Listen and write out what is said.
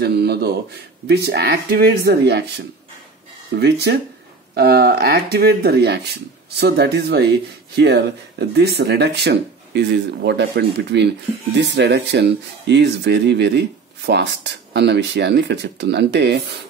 ఉన్నదో which activates the reaction, which activate the reaction. So that is why here this reduction is what happened between this reduction is very very fast అన్న విషయాన్ని ఇక్కడ చెప్తుంది. అంటే.